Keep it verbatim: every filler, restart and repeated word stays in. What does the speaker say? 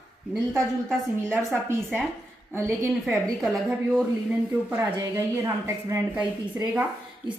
मिलता जुलता सिमिलर सा पीस है, लेकिन फैब्रिक अलग है, प्योर लिनन के ऊपर आ जाएगा। ये रामटेक्स ब्रांड का ही पीस रहेगा। इस।